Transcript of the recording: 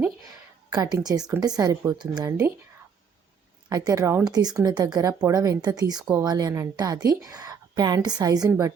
Cutting చేసుకుంటే సరిపోతుందండి. అయితే రౌండ్ తీసుకునే దగ్గర పొడవు ఎంత తీసుకోవాలి అని అంటే అది ప్యాంట్ సైజుని బట్టి.